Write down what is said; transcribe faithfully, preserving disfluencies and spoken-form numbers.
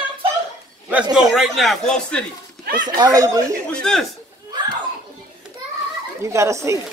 Let's go right now, Glow City. It's L E D. What's this? You gotta see.